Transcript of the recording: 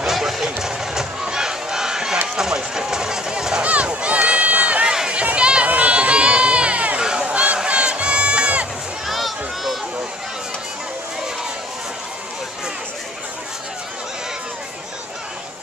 Number 8. In fact, somebody's.